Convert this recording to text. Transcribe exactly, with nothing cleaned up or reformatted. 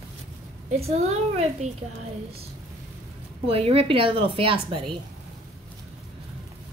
It's a little rippy, guys. Well, you're ripping it a little fast, buddy.